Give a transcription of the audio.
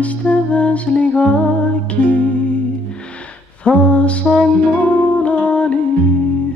Πίστευες λιγάκι, θα σαν όλα.